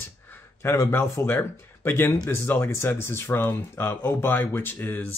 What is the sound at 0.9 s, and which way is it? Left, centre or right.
Speech, left.